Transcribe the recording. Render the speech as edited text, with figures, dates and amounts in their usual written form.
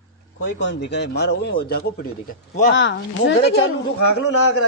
कोई कोनी दिखाए, मारो वही हो जाको पड़ियो दिखाए। वाह, हाँ, मूं घरे चालूं, तू खाखलो ना कर।